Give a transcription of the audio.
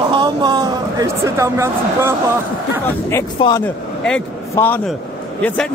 Hammer! Ich zitter am ganzen Körper. Eckfahne, Eckfahne. Jetzt hätten